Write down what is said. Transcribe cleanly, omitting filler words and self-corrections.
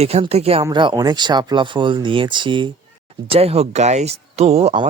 এখান থেকে আমরা অনেক শাপলা ফুল নিয়েছি। যাই হোক গাইস, তো আমার।